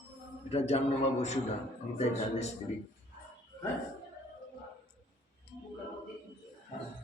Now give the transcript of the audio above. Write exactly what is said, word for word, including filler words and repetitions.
এটা জাহ্নবা বসুধা, নিতাই চাঁদের স্ত্রী। হ্যাঁ।